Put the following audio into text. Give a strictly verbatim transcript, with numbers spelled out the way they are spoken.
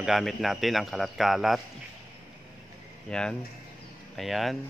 Gamit natin ang kalat-kalat. Yan. Ayan.